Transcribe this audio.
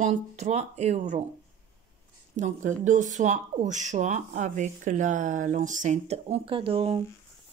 33 euros. Donc, deux soins au choix avec l'enceinte en cadeau.